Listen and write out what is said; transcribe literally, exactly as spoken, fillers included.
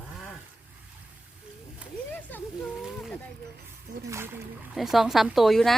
ได้สองสามตัวอยู่นะ